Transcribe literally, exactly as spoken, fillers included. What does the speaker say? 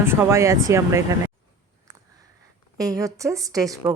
সবাই আছি আমরা এখানে। এই হচ্ছে স্টেজ।